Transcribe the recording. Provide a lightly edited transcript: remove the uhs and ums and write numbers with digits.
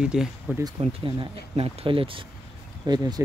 There for this container na toilet wey dem say.